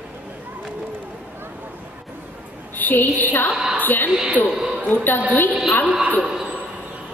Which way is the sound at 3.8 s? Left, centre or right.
Left.